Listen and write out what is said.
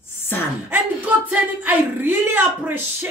Sana. And God tell him, "I really appreciate.